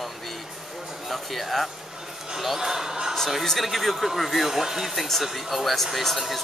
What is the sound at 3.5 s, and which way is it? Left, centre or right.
Speech, centre.